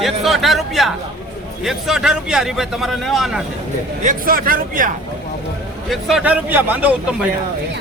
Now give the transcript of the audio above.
118 રૂપિયા, 118 રૂપિયા. હરીભાઈ, તમારે લેવાના છે. 118 રૂપિયા, 118 રૂપિયા. બાંધો ઉત્તમભાઈ.